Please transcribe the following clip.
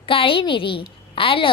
काळी मिरी, आलं.